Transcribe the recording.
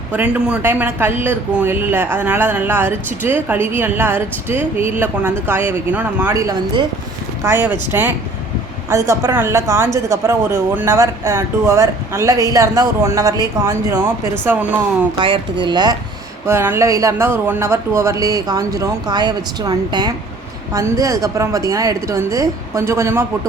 ஒரு 2-3 டைம், ஏன்னா கல் இருக்கும் எள்ளில், அதனால் அதை நல்லா அரிச்சிட்டு கழுவி நல்லா அரிச்சிட்டு வெயிலில் கொண்டாந்து காய வைக்கணும். நான் மாடியில் வந்து காய வச்சிட்டேன். அதுக்கப்புறம் நல்லா காஞ்சதுக்கப்புறம் ஒரு 1 ஹவர் 2 ஹவர், நல்ல வெயிலாக இருந்தால் ஒரு 1 ஹவர்லேயே காஞ்சிரும். பெருசாக ஒன்றும் காயறதுக்கு இல்லை. நல்ல வெயிலாக இருந்தால் ஒரு 1 ஹவர் 2 ஹவர்லேயே காஞ்சிரும். காய வச்சுட்டு வந்துட்டேன். வந்து அதுக்கப்புறம் பார்த்திங்கன்னா எடுத்துகிட்டு வந்து கொஞ்சம் கொஞ்சமாக போட்டு.